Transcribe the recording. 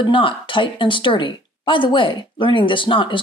Knot, tight and sturdy. By the way, learning this knot is